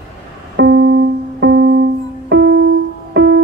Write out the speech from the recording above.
(no speech)